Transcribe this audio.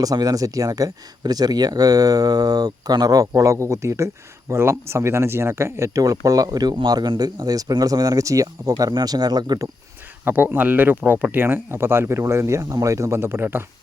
സംവിധാനം സെറ്റ് ചെയ്യാനൊക്കെ ഒരു ചെറിയ കിണറോ കുളമൊക്കെ കുത്തിയിട്ട് വെള്ളം സംവിധാനം ചെയ്യാനൊക്കെ ഏറ്റവും എളുപ്പമുള്ള ഒരു മാർഗ്ഗമുണ്ട്. അതായത് സ്പ്രിംഗ്ലർ സംവിധാനമൊക്കെ ചെയ്യുക. അപ്പോൾ കറണ്ട് കണക്ഷൻ കാര്യങ്ങളൊക്കെ കിട്ടും. അപ്പോൾ നല്ലൊരു പ്രോപ്പർട്ടിയാണ്. അപ്പോൾ താല്പര്യമുള്ളവർ എന്ത് ചെയ്യുക, നമ്മളായിരുന്നു ബന്ധപ്പെടുക കേട്ടോ.